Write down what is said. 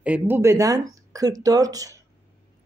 Bu beden 44.